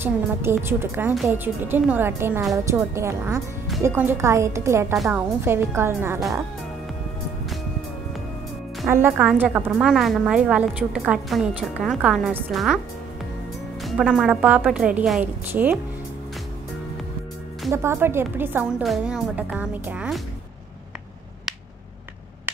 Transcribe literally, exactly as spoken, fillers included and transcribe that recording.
இந்த மாதிரி தேய்ச்சி விட்டுக்கிறேன். தேய்ச்சி விட்டுட்டு இன்னொரு அட்டையை மேலே வச்சு ஒட்டிடலாம். இது கொஞ்சம் காயத்துக்கு லேட்டாக தான் ஆகும் ஃபெவிக்கால்னால. நல்லா காஞ்சக்கப்புறமா நான் இந்த மாதிரி வளைச்சி விட்டு கட் பண்ணி வச்சுருக்கேன் கார்னர்ஸ்லாம். இப்போ நம்மளோட பாப்பட் ரெடி ஆயிடுச்சு. இந்த பாப்பட் எப்படி சவுண்டு வருதுன்னு நான் உங்கள்கிட்ட காமிக்கிறேன்.